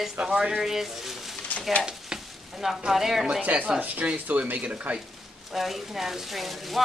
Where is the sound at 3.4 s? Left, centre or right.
Right.